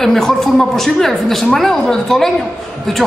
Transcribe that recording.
En mejor forma posible el fin de semana o durante todo el año. De hecho,